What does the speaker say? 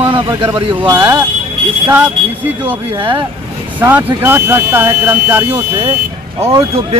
पर गड़बड़ी हुआ है। इसका VC जो अभी है साठ गांठ रखता है कर्मचारियों से, और जो।